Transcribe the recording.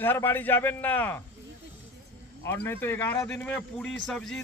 বাড়ি যাবেন না, और नहीं तो 11 दिन में पूरी सब्जी।